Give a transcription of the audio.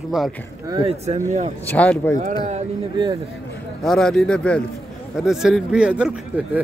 الماركة. هاي 900. شحال بغيت؟ راه علينا بألف. راه علينا بألف. أنا سالي نبيع درك.